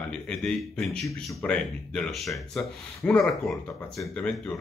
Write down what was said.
E dei principi supremi della scienza, una raccolta pazientemente